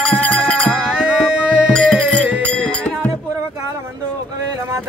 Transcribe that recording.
పూర్వకాలమందు ఒకవేళ మాత్రం.